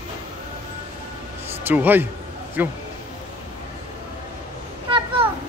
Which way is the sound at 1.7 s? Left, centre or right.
Centre.